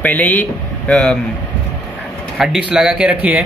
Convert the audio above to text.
पहले ही hard disk लगा के रखी है।